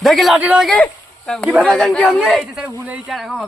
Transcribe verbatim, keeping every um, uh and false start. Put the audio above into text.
দেখি লাঠিটা দেখি। কি ভেবেছেন কি আপনি? স্যার, ভুল হয়েছে, আর এখন।